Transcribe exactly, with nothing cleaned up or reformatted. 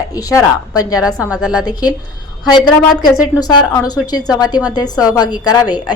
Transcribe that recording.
इशारा. बंजारा समाजाला देखील हैदराबाद गॅझेटनुसार अनुसूचित जमातीमध्ये सहभागी करावे.